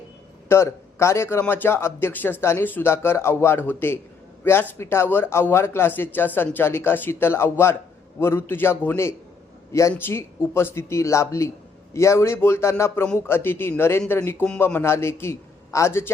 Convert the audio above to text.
तर कार्यक्रमाच्या अध्यक्षस्थानी सुधाकर आव्हाड होते. व्यासपीठावर आव्हाड क्लासेसच्या संचालिका शीतल आव्हाड व ऋतुजा घोणे यांची उपस्थिती लाभली. यावेळी बोलताना प्रमुख अतिथी नरेंद्र निकुंभ म्हणाले की, आजच्या